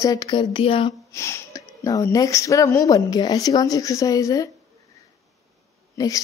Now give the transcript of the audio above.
Set कर दिया। Now next, मेरा मुंह बन गया, ऐसी कौन सी एक्सरसाइज है? नेक्स्ट।